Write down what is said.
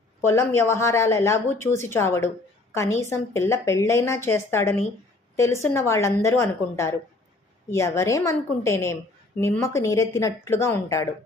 పొలం వ్యవహారాలెలాగూ చూసి చావడు. కనీసం పిల్ల పెళ్ళైనా చేస్తాడని తెలుసున్న వాళ్ళందరూ అనుకుంటారు. ఎవరేమనుకుంటేనేం నిమ్మకు నీరెత్తినట్లుగా ఉంటాడు.